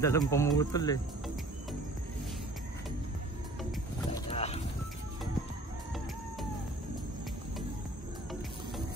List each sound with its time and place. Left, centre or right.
0.0 s speech: centre
4.3 s horse: centre